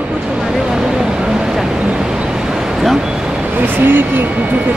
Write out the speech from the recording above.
को तुम्हारे बारे में होना चाहती हूँ। क्या? इसी की।